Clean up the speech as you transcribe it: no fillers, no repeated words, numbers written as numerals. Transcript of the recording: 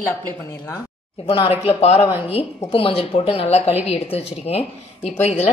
Apply பண்ணிடலாம். இப்போ நான் 1/2 கிலோ பாறை வாங்கி உப்பு மஞ்சள் போட்டு நல்லா கழுவி எடுத்து வச்சுருக்கேன். இப்போ இதில்